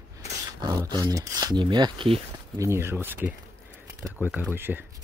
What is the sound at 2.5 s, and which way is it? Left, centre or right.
Speech, right.